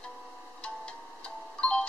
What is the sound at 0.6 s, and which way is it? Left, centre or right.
Music, centre.